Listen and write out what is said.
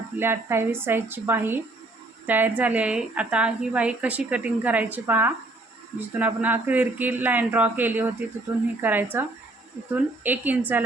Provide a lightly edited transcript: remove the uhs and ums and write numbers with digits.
आपल्या 28 साईजची बाही तयार झाली आहे. आता ही बाही कशी कटिंग करायची पहा. जिथून आपण तिरकी लाईन ड्रॉ केली होती तिथून हे करायचं. तिथून 1 इंचाला.